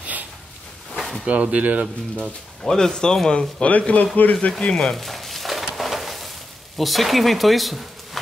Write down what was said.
O carro dele era blindado. Olha só, mano. Olha que loucura isso aqui, mano. Você que inventou isso?